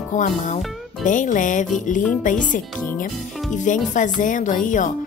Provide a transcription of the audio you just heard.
Com a mão bem leve, limpa e sequinha, e venho fazendo aí, ó,